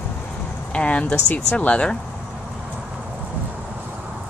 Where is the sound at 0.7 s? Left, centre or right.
Left.